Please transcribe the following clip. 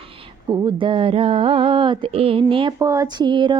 કુદરત એને પછી.